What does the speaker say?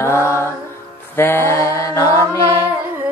Nothing on me.